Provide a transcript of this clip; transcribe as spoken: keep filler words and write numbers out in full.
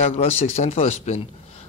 Across six and first spin.